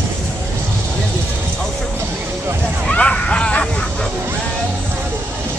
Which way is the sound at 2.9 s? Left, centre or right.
Centre.